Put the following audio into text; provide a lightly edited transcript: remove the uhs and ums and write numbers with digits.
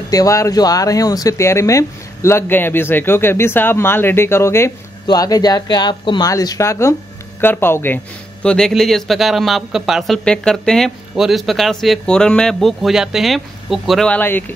त्यौहार जो आ रहे हैं उसकी तैयारी में लग गए हैं अभी से, क्योंकि अभी से आप माल रेडी करोगे तो आगे जाके आपको माल स्टॉक कर पाओगे। तो देख लीजिए इस प्रकार हम आपका पार्सल पैक करते हैं और इस प्रकार से ये कोरियर में बुक हो जाते हैं। वो कोरियर वाला एक